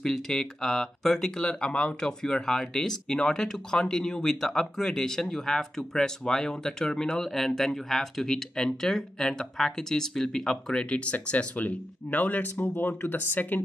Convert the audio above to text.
will take a particular amount of your hard disk. In order to continue with the upgradation, you have to press Y on the terminal and then you have to hit enter, and the packages will be upgraded successfully. Now let's move on to the second